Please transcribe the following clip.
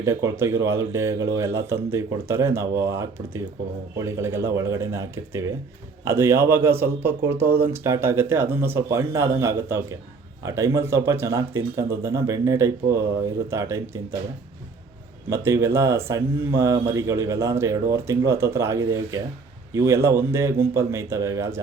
ಕೊಳ್ತೋಗಿರೋ ಆಲೂಗಡ್ಡೆಗಳು ಎಲ್ಲ ತಂದು ಕೊಡ್ತಾರೆ, ನಾವು ಹಾಕ್ಬಿಡ್ತೀವಿ. ಕೋಳಿಗಳಿಗೆಲ್ಲ ಒಳಗಡೆನೇ ಹಾಕಿರ್ತೀವಿ. ಅದು ಯಾವಾಗ ಸ್ವಲ್ಪ ಕೊಳ್ತೋದಂಗೆ ಸ್ಟಾರ್ಟ್ ಆಗುತ್ತೆ, ಅದನ್ನು ಸ್ವಲ್ಪ ಹಣ್ಣಾದಂಗೆ ಆಗುತ್ತೆ ಅವಕ್ಕೆ. ಆ ಟೈಮಲ್ಲಿ ಸ್ವಲ್ಪ ಚೆನ್ನಾಗಿ ತಿನ್ಕೊಂಡು ಅದನ್ನು ಬೆಣ್ಣೆ ಟೈಪು ಇರುತ್ತೆ, ಆ ಟೈಮ್ ತಿಂತವೆ. ಮತ್ತು ಇವೆಲ್ಲ ಸಣ್ಣ ಮರಿಗಳು ಇವೆಲ್ಲ, ಅಂದರೆ 2.5 ತಿಂಗಳು ಹತ್ತತ್ರ ಆಗಿದೆ ಇವಕ್ಕೆ. ಇವು ಎಲ್ಲ ಒಂದೇ ಗುಂಪಲ್ಲಿ ಮೇಯ್ತವೆ.